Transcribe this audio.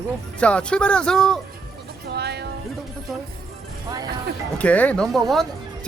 자, 출발 연수. 구독, 좋아요. 구독, 좋아요. 좋아요. 오케이, number one.